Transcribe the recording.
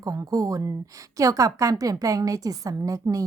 ของคุณ เกี่ยวกับการเปลี่ยนแปลงในจิตสำนึกนี้